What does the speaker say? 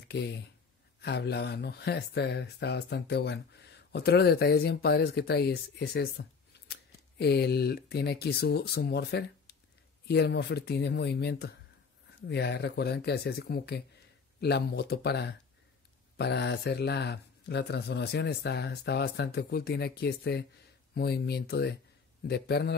Que hablaba, ¿no? Está bastante bueno. Otro de los detalles bien padres que trae es esto. Tiene aquí su morpher y el morpher tiene movimiento. Ya recuerdan que hacía así como que la moto para hacer la transformación. Está bastante cool. Tiene aquí este movimiento de perna.